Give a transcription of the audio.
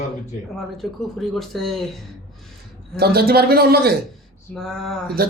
আমার ভিতরে কুফরি করছে। তখন যাইতে পারবি না ওর লগে? না।